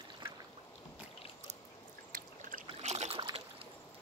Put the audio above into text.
(no speech)